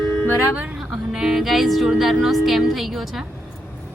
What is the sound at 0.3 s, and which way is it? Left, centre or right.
Speech, right.